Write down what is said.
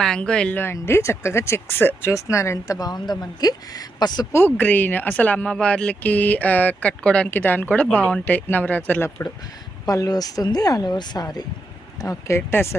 Mango yellow అండి. చక్కగా checks చూస్తున్నారు ఎంత బాగుందో మనకి. పసుపు గ్రీన్ అసలు అమ్మవార్లకి కట్టుకోవడానికి దాన్ని కూడా బాగుంటాయి నవరాత్రులప్పుడు. పళ్ళు వస్తుంది, all over sorry. Okay, tussar.